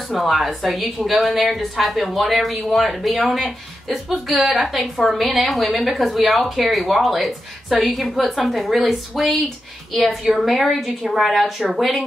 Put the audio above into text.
Personalized, so you can go in there and just type in whatever you want it to be on it. This was good, I think, for men and women because we all carry wallets, so you can put something really sweet. If you're married, you can write out your wedding